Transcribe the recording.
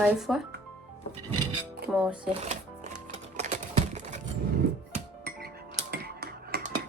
Une fois. Moi aussi.